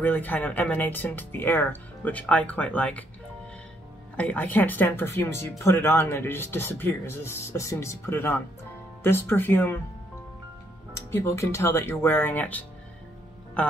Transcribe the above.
Really kind of emanates into the air, which I quite like. I can't stand perfumes you put it on and it just disappears as soon as you put it on. This perfume, people can tell that you're wearing it.